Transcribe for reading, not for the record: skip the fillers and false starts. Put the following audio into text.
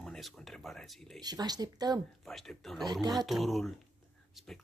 Rămâneți cu întrebarea zilei. Și vă așteptăm! Vă așteptăm la următorul spectacol.